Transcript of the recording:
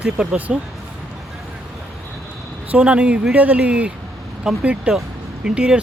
Sleeper bus. So ನಾನು ಈ ವಿಡಿಯೋದಲ್ಲಿ ಕಂಪ್ಲೀಟ್ ಇಂಟೀರಿಯರ್.